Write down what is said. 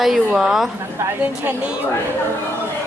อยู่เหรอ เล่นแคนดี้อยู่